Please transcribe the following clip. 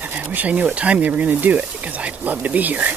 I wish I knew what time they were going to do it because I'd love to be here.